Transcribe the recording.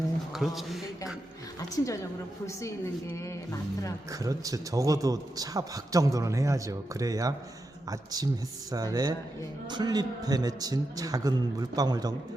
그렇죠. 그러니까 아침 저녁으로 볼 수 있는 게 많더라고요. 그렇죠. 적어도 차 밖 정도는 해야죠. 그래야 아침 햇살에 풀잎에 맺힌 작은 물방울 정도.